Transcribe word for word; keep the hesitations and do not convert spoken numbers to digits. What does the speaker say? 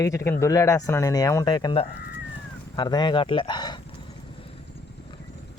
చెట్టు కింద దొల్లాడేస్తున్నా నేను, ఏముంటాయి కింద అర్థమే కావట్లే.